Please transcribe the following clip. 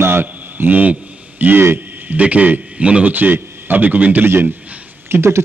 নাক মুখ ইয়ে দেখে মনে হচ্ছে আপনি খুব ইন্টেলিজেন্ট, কিন্তু একটা।